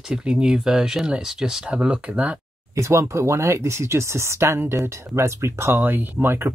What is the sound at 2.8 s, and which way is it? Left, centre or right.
Speech, right.